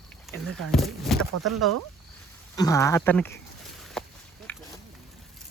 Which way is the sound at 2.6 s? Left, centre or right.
Centre.